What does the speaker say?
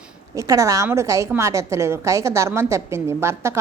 ఇక్కడ రాముడు కైక మాట ఎత్తలేదు. కైక ధర్మం తప్పింది. భర్త.